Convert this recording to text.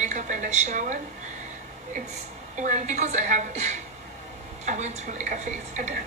Makeup and I showered. It's well because I went through like a phase, a dark.